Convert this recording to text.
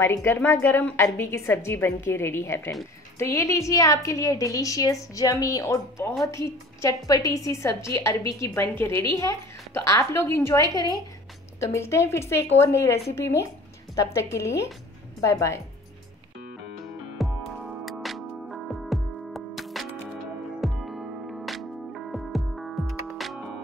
हमारी गर्मा गर्म अरबी की सब्जी बनके रेडी है फ्रेंड। तो ये लीजिए आपके लिए डिलीशियस, जमी और बहुत ही चटपटी सी सब्जी अरबी की बन के रेडी है। तो आप लोग एंजॉय करें। तो मिलते हैं फिर से एक और नई रेसिपी में, तब तक के लिए बाय बाय।